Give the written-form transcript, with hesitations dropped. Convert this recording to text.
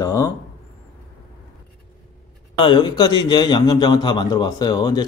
자, 여기까지 이제 양념장을 다 만들어 봤어요. 이제.